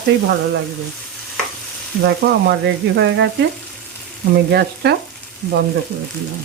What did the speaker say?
ভালো লাগবে। দেখো আমার রেডি হয়ে গেছে। আমি গ্যাসটা বন্ধ করে দিলাম।